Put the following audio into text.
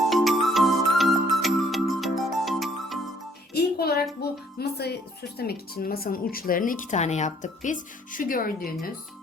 İlk olarak bu masayı süslemek için masanın uçlarını iki tane yaptık biz. Şu gördüğünüz.